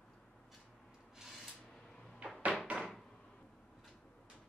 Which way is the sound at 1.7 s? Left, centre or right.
Centre.